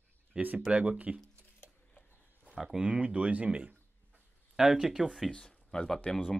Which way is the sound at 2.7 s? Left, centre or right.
Right.